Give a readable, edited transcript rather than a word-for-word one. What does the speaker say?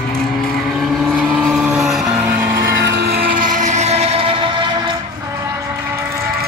(no speech)